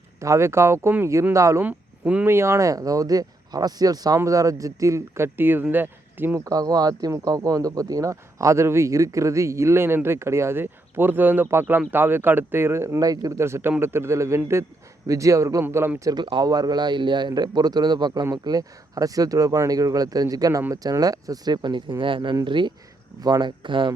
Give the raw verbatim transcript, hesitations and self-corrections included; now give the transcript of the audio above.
தவெகவுக்கும் இருந்தாலும் உண்மையான, அதாவது அரசியல் சாம்ராஜ்யத்தில் கட்டியிருந்த திமுகவுக்கும் அதிமுகவுக்கும் வந்து பார்த்திங்கன்னா ஆதரவு இருக்கிறது, இல்லை என்றே கிடையாது. பொறுத்து வந்து பார்க்கலாம். தவெக அடுத்த இரு ரெண்டாயிரத்தி இருபத்தி ஆறு சட்டமன்ற தேர்தலை வென்று விஜய் அவர்கள் முதலமைச்சர்கள் ஆவார்களா இல்லையா என்று பொறுத்திருந்து பார்க்கலாம். மக்களே, அரசியல் தொடர்பான நிகழ்வுகளை தெரிஞ்சுக்க நம்ம சேனலை சப்ஸ்கிரைப் பண்ணிக்கோங்க. நன்றி, வணக்கம்.